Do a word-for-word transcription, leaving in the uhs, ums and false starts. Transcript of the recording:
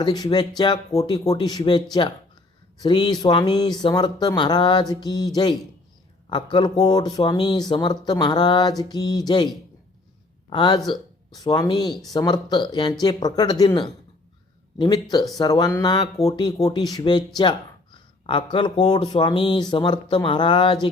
हार्दिक शुभेच्छा, कोटी कोटी शुभेच्छा. श्री स्वामी समर्थ महाराज की जय. अक्कलकोट स्वामी समर्थ महाराज की जय. आज स्वामी समर्थ यांचे प्रकट दिन निमित्त सर्वांना कोटी कोटी शुभेच्छा. अक्कलकोट स्वामी समर्थ महाराज.